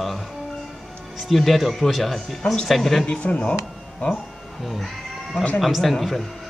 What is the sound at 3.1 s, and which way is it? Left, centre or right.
Speech, left.